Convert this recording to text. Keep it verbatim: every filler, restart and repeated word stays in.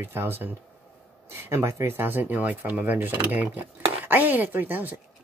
three thousand. And by three thousand, you know, like from Avengers Endgame, yeah. I hated three thousand.